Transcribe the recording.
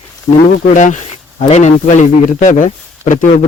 ನಿಮಗೂ ಕೂಡ ಹಳೆ ನೆನಪುಗಳು ಇರ್ತವೆ ಪ್ರತಿಯೊಬ್ಬರು.